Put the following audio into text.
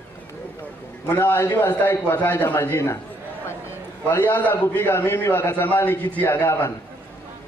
Mnawajua, sitaki kuwataja majina. Walianza kupiga mimi, wakatamani kiti ya gavana.